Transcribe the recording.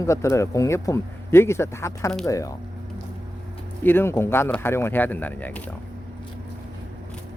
것들을 공예품 여기서 다 파는 거예요. 이런 공간으로 활용을 해야 된다는 이야기죠.